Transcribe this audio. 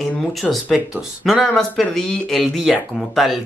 En muchos aspectos. No nada más perdí el día como tal, el